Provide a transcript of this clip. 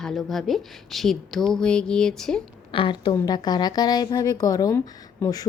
ভালোভাবে সিদ্ধও হয়ে গিয়েছে। আর তোমরা কারা কারা এভাবে গরম মসুর